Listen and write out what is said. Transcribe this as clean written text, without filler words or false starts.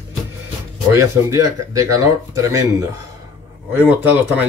Hoy hace un día de calor tremendo. Hoy hemos estado esta mañana.